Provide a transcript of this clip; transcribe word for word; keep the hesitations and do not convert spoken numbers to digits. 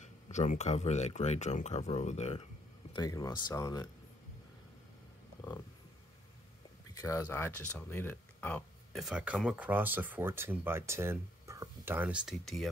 Drum cover, that gray drum cover over there. I'm thinking about selling it. Um, because I just don't need it. I'll, if I come across a fourteen by ten Dynasty D F.